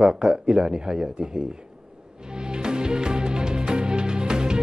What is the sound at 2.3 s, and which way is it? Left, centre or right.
Music, right.